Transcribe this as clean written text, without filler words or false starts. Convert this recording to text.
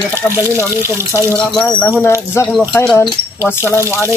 Taqabbal minna wa minkum salihul a'mal. Lahuna jazakumullahu khairan. Wassalamu.